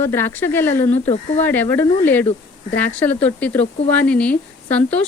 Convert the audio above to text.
ద్రాక్ష గెలలను త్రొక్కువాడెవడనూ లేడు. ద్రాక్షల తొట్టి త్రొక్కువానిని.